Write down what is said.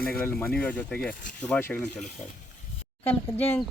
ಮನವಿಯ ಜೊತೆಗೆ ಶುಭಾಶಯಗಳನ್ನು ತಿಳಿಸ್ತಾರೆ.